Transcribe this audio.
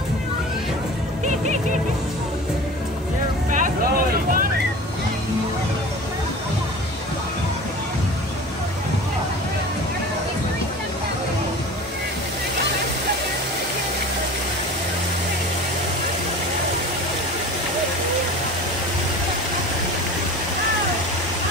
You're faster than the water.